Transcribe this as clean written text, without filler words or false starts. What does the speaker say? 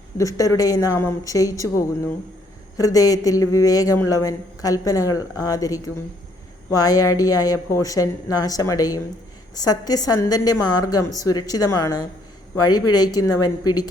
ദുഷ്ടരുടെ നാമം ക്ഷയിച്ചു പോകുന്നു. ഹൃദയത്തിൽ വിവേകമുള്ളവൻ കൽപ്പനകൾ ആദരിക്കും. വായാടിയായ ഭോഷൻ നാശമടയും. സത്യസന്ധന്റെ മാർഗം സുരക്ഷിതമാണ്. വഴിപിഴയ്ക്കുന്നവൻ.